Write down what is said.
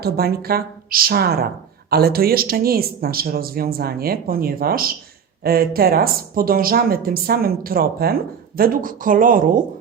To bańka szara, ale to jeszcze nie jest nasze rozwiązanie, ponieważ teraz podążamy tym samym tropem według koloru.